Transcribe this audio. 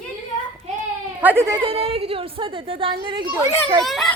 Hadi dedelere gidiyoruz. Hadi dedenlere gidiyoruz. Hadi.